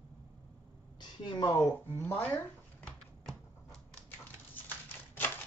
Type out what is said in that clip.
Timo Meier.